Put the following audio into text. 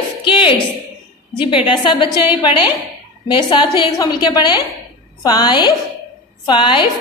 Kids. जी बेटा, सब बच्चे ही पढ़े मेरे साथ ही, एक दफा मिलके पढ़े। 5 5।